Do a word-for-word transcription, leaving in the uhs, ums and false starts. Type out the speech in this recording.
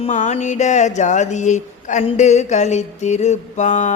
மானிட ஜாதியை கண்டு களித்திருப்பான்.